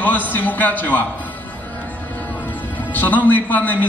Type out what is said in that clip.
Гості Мукачева. Шановний пане.